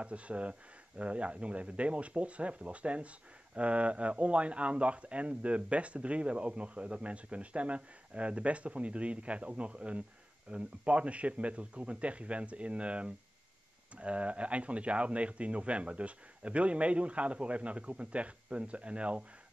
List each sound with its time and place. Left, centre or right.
0.0 s speech: right